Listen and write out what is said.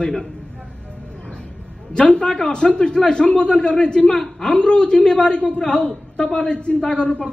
जनताका असन्तुष्टिलाई सम्बोधन गर्ने जिम्मा हाम्रो जिम्मेवारीको कुरा हो। तपाईहरुले चिन्ता गर्नु पर्दैन।